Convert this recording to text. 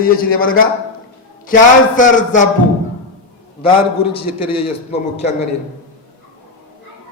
తెలియజేసింది ఏమనగా క్యాన్సర్ జబ్బు, దాని గురించి తెలియజేస్తున్నా ముఖ్యంగా నేను.